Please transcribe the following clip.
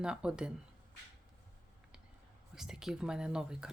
На 1. Ось такий в мене новий.